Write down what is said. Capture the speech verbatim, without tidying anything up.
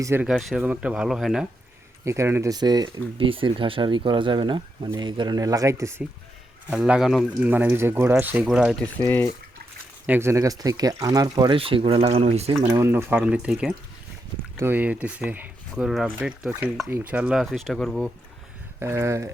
বীজের ঘাস সেরকম একটা ভালো হয় না, এই কারণে হইতেছে বীজের ঘাস আর ই করা যাবে না, মানে এই কারণে লাগাইতেছি। আর লাগানো মানে যে গোড়া, সেই গোড়া হইতেছে একজনের কাছ থেকে আনার পরে সেই গোড়া লাগানো হয়েছে, মানে অন্য ফার্মের থেকে। তো এই হইতেছে গরুর আপডেট। তো ইনশাল্লাহ চেষ্টা করব।